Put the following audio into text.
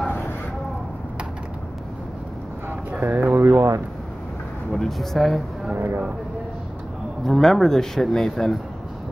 Okay, what do we want? What did you say? There I go. Remember this shit, Nathan.